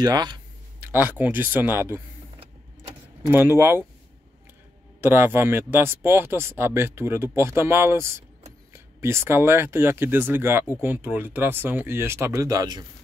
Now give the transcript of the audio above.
Ar, ar-condicionado manual, travamento das portas, abertura do porta-malas, pisca-alerta e aqui desligar o controle de tração e estabilidade.